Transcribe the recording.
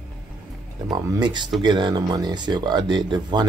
Dem a mix together, yuh know, man. Yuh see, yuh go add the vanilla.